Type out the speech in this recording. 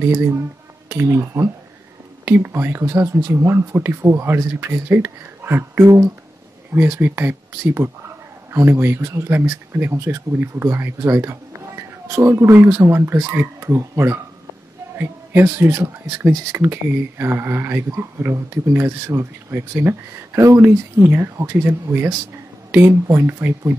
Legend gaming phone tip भएको छ, जुन चाहिँ 144 hertz refresh rate र dual USB type C port आउने भएको छ। हजुरलाई म स्क्रिनमा देखाउँछु, यसको पनि फोटो आएको छ है त। सो अर्को रहेको छ OnePlus 8 प्रोबाट है। यस usual screen के आएको थियो र त्यो पनि अझैसम्म फिक्स भएको छैन। र भने चाहिँ यहाँ Oxygen OS 10.5.